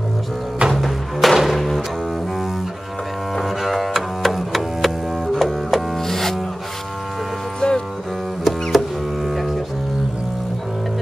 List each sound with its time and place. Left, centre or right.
0.7 s music: centre
3.3 s double bass: centre
5.3 s music: centre
7.6 s music: left
8.5 s music: centre